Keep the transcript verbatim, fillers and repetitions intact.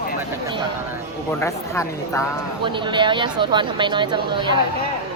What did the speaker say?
มาจากจังหวัดอะไร อุบลราชธานีจ้า วนอีกแล้วยโสธรทำไมน้อยจังเลยอ่ะ